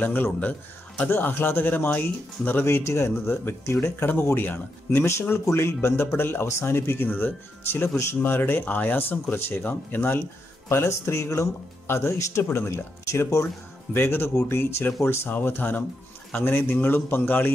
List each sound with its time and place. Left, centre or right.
0.0 s speech: left
2.6 s speech: left
3.3 s speech: left
10.7 s speech: left
13.0 s speech: left
13.9 s speech: left